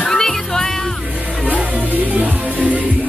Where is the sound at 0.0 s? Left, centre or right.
Centre.